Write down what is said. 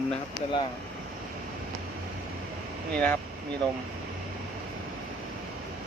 นะครับด้านล่าง นี่นะครับ มีลม